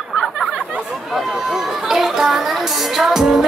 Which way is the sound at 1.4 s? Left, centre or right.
Centre.